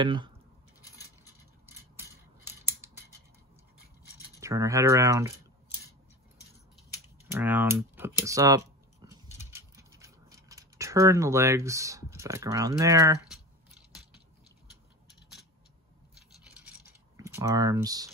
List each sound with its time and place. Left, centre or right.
0.0 s speech: centre
1.7 s scissors: centre
4.4 s speech: centre
7.2 s speech: centre
9.4 s scissors: centre
17.2 s speech: centre